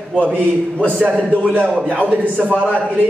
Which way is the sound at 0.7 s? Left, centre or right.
Right.